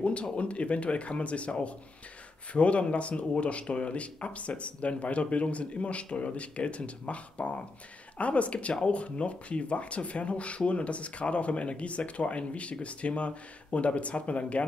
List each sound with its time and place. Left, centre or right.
0.0 s speech: left